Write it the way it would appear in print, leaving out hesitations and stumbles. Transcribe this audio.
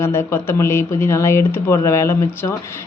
அந்த கொத்தமல்லி புதினாலாம் எடுத்து போடுற வேலை மிச்சம்.